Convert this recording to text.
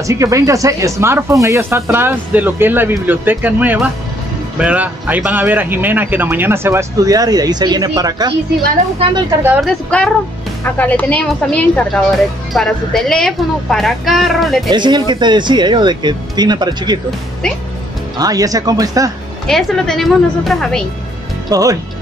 Así que véngase, smartphone, ella está atrás de lo que es la biblioteca nueva, ¿verdad? Ahí van a ver a Jimena, que en la mañana se va a estudiar y de ahí se viene para acá. Y si van buscando el cargador de su carro, acá le tenemos también cargadores para su teléfono, para carro. Le tenemos. Ese es el que te decía yo, de que tiene para chiquito. ¿Sí? Ah, ¿y ese cómo está? Ese lo tenemos nosotros a 20. Ay.